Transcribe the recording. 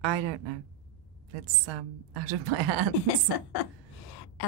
I don't know. It's out of my hands.